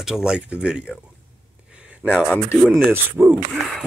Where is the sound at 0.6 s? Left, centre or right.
Right.